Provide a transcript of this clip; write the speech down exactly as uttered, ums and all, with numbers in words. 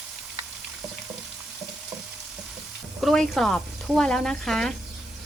กล้วยกรอบทั่วแล้วนะคะ